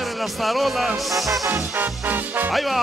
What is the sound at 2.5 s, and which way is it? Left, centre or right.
Music, centre.